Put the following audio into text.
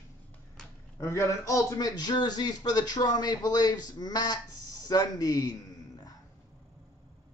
And we've got an ultimate jerseys for the Toronto Maple Leafs, Mats Sundin.